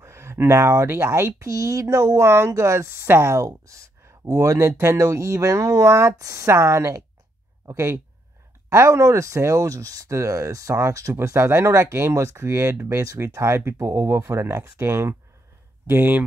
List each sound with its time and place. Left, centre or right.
0.0 s a sound: right
0.9 s speech: right
11.1 s speech: right